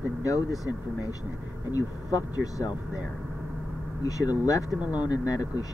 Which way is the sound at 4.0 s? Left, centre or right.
Left.